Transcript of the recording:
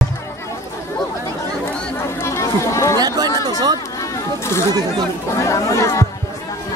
Yan ba nalusot?